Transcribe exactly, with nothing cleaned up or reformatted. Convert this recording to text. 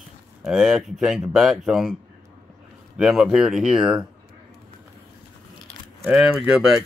And they actually changed the backs on them up here to here. And we go back.